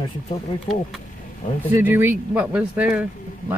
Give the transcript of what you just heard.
She thought very cool. Did you eat what was there?